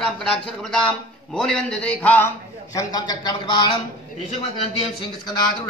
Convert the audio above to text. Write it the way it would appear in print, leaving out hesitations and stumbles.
कटाक्षरकमृतां मौलिवन्दिरेखां शङ्खं चक्रं कृपाणं त्रिशूलग्रन्थिं सिंहस्कन्दाद्।